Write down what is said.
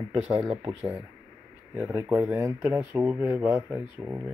Empezar la pulsadera. Y recuerde, entra, sube, baja y sube.